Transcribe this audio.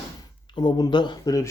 Ama bunda böyle bir